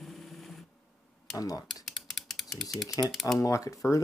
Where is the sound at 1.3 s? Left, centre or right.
Left.